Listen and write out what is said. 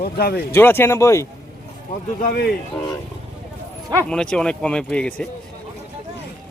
যাবে। জোড়া 96। কত যাবে? মনে হচ্ছে অনেক কমে পেয়ে গেছে।